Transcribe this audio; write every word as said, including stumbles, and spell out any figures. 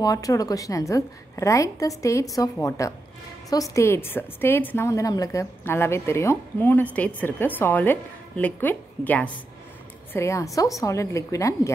வாட்டரோட question answer write the states of water. So states ஸ்டேட்ஸ்னால் வந்து நம்மளுக்கு நல்லாவே தெரியும், மூணு ஸ்டேட்ஸ் இருக்குது, solid, liquid, case. சரியா? So solid, liquid and gas.